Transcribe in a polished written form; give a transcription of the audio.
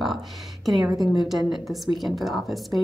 About getting everything moved in this weekend for the office space.